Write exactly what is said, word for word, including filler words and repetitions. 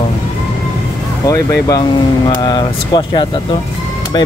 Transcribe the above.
Oh, iba-ibang uh, squash yata to.